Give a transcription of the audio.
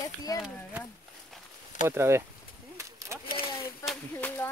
Otra vez.